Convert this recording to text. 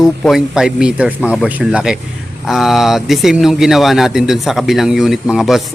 2.5 meters mga boss yung laki. The same nung ginawa natin dun sa kabilang unit mga boss.